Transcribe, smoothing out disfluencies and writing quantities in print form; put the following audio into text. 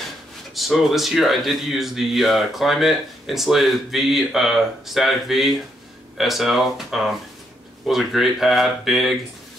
So this year I did use the Klymit Insulated V Static V SL. Was a great pad, big.